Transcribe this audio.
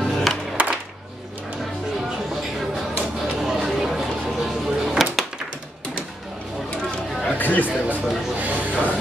Наконец-то я его словил.